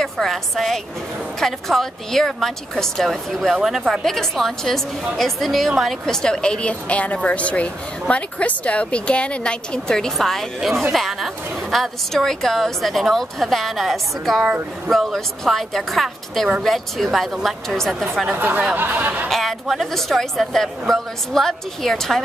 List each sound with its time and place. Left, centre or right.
0.0 s a woman's voice: centre
3.5 s a woman's voice: centre
18.3 s speech: right
19.2 s a woman's voice: centre